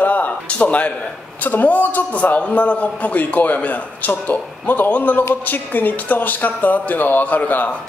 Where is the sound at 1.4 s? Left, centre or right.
Left.